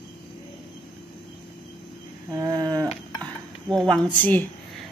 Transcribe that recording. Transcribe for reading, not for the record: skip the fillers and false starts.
我忘记。